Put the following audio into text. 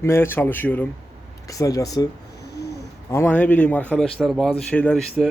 Çalışıyorum kısacası. Ama ne bileyim arkadaşlar, bazı şeyler işte.